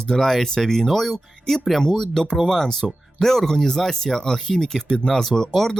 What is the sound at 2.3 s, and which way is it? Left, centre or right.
Speech, centre.